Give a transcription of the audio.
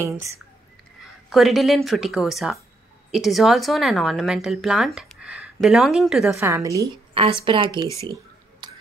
Corydaline fruticosa. It is also an ornamental plant belonging to the family Asparagaceae.